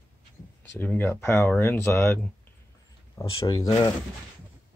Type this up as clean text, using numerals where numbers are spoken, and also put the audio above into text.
It's even got power inside. I'll show you that.